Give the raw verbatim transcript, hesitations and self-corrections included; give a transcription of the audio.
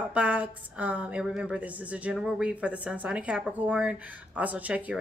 Box. Um, and remember, this is a general read for the Sun sign of Capricorn. Also check your